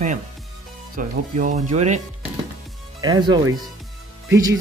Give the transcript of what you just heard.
Family. So I hope you all enjoyed it. As always, PG.